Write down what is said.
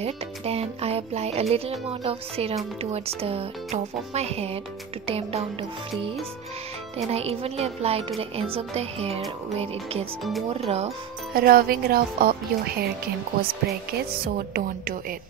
Then I apply a little amount of serum towards the top of my head to tame down the frizz. Then I evenly apply to the ends of the hair where it gets more rough. Rubbing rough up your hair can cause breakage, so don't do it.